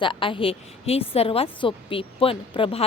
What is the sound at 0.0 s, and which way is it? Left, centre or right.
A woman's voice, left.